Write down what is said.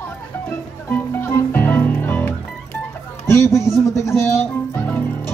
뒤에 계신 분 땡기세요.